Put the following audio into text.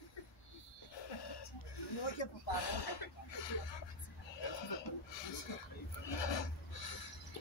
Όχι από πάνω.